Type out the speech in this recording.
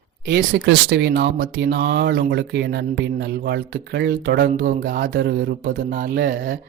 இயேசு கிறிஸ்துவின் நாமத்தினால் உங்களுக்கு என் அன்பின் நல்வாழ்த்துக்கள். தொடர்ந்து உங்கள் ஆதரவு இருப்பதனால.